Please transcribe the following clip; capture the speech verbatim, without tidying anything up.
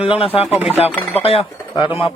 Lang na sako, may sako ba kaya? Para ma